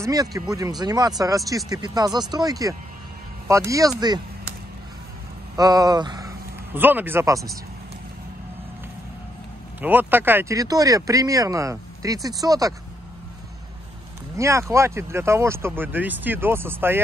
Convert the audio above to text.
Разметки будем заниматься расчисткой пятна застройки, подъезды, зона безопасности. Вот такая территория, примерно 30 соток. Дня хватит для того, чтобы довести до состояния.